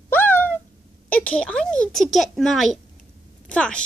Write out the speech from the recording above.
Bye! Okay, I need to get my fashion.